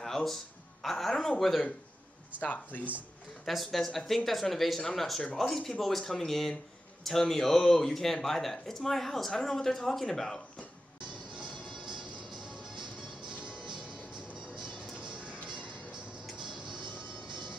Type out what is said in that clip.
House. I don't know where they're... Stop, please. I think that's renovation. I'm not sure. But all these people always coming in, telling me, oh, you can't buy that. It's my house. I don't know what they're talking about.